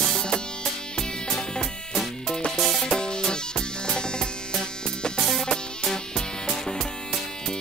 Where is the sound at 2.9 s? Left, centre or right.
Left.